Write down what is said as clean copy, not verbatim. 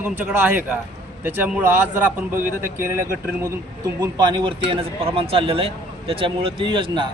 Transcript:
तुमच्याकडे आहे का? त्याच्यामुळं आज जर आपण बघितलं, त्या केलेल्या गटरींमधून तुंबून पाणी वरती येण्याचं प्रमाण चाललेलं आहे. त्याच्यामुळं ती योजना.